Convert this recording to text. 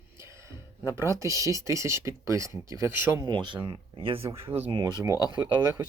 Набрати 6 тисяч підписників, якщо можемо, якщо зможемо, але хоч.